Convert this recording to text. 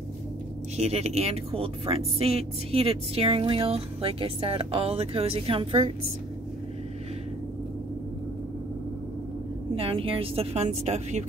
Heated and cooled front seats, heated steering wheel. Like I said, all the cozy comforts. Down here's the fun stuff. You've